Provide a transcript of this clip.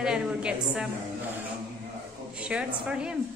And we'll get some shirts for him.